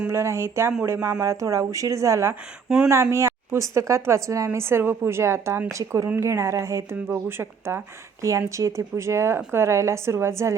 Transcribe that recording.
नाही, त्यामुळे मग आम्हाला थोडा उशीर झाला. म्हणून आम्ही पुस्तकात वाचून आम्ही सर्व पूजा आता आमची करून घेणार आहे. तुम्ही बघू शकता की आमची येथे पूजा करायला सुरुवात झाली.